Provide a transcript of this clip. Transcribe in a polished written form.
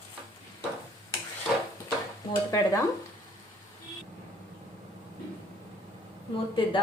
మూత పెడదాం. మూత తీద్దాం.